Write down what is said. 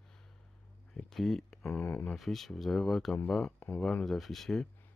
Et puis on affiche, vous allez voir qu'en bas, on va nous afficher.